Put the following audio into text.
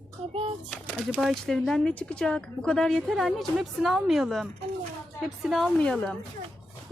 Evet. Acaba içlerinden ne çıkacak? Bu kadar yeter anneciğim. Hepsini almayalım. Anne. Hepsini almayalım.